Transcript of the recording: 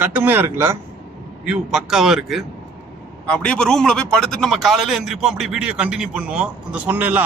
கட்டுமையா இருக்குல்ல வியூ, பக்காவா இருக்கு. அப்படியே இப்போ ரூம்ல போய் படுத்துட்டு நம்ம காலையில எந்திரிப்போம், அப்படியே வீடியோ கண்டினியூ பண்ணுவோம். அந்த சொன்னேன்ல.